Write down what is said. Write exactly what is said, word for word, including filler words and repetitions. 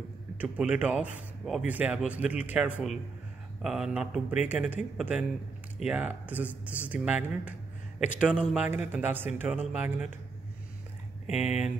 to pull it off. Obviously I was a little careful, uh, not to break anything, but then yeah, this is this is the magnet, external magnet, and that's the internal magnet. And